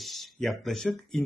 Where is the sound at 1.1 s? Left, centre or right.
Centre.